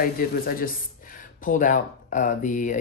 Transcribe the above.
I did was I just pulled out the